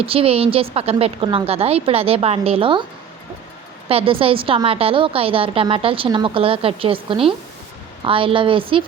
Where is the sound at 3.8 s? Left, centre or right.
Right.